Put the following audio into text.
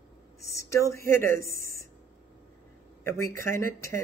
still hit us, and we kind of tend